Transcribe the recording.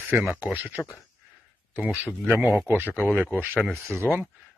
Сина кошечок, тому що для мого кошика великого ще не сезон.